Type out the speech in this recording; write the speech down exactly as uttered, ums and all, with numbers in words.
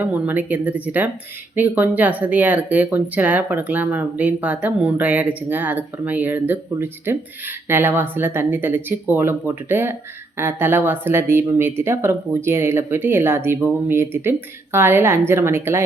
மூணு மணிக்கு எந்திரிச்சிட்டேன். இன்றைக்கி கொஞ்சம் அசதியாக இருக்குது, கொஞ்சம் நேரம் படுக்கலாம் அப்படின்னு பார்த்தா மூன்றரை ஆயிடுச்சுங்க. அதுக்கப்புறமா எழுந்து குளிச்சுட்டு நிலவாசலில் தண்ணி தெளித்து கோலம் போட்டுட்டு, தலை வாசலில் தீபம் ஏற்றிட்டு, அப்புறம் பூஜை அறையில் போய்ட்டு எல்லா தீபமும் ஏற்றிட்டு காலையில் அஞ்சரை மணிக்கெல்லாம்.